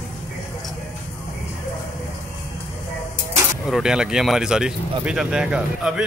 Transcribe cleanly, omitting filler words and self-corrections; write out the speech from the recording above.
रोटियां लगी हैं हमारी सारी। अभी चलते हैं घर। अभी।